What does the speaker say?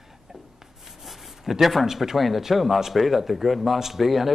The difference between the two must be that the good must be in